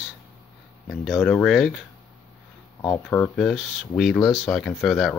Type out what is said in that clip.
Mendota rig, all-purpose, weedless, so I can throw that